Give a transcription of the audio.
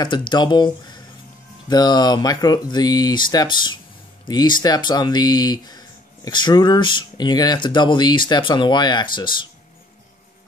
Have to double the E steps on the extruders, and you're going to have to double the E steps on the Y-axis.